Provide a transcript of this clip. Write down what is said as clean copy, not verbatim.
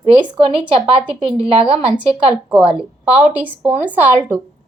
వేసుకొని చపాతీ పిండిలాగా మంచిగా కలుపుకోవాలి. పావు tea spoon salt.